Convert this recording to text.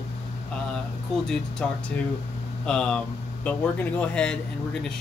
Cool dude to talk to. But we're gonna go ahead and we're gonna